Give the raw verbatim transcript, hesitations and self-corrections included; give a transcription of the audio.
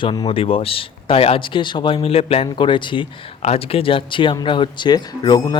জন্মদিবস। তাই আজকে সবাই মিলে প্ল্যান করেছি, আজকে যাচ্ছি আমরা হচ্ছে রঘুনাথ।